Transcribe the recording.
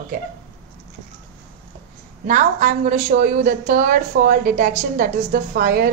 Okay. Now I'm going to show you the third fault detection, that is the fire.